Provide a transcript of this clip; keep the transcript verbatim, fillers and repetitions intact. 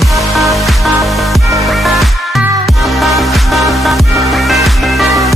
(no speech)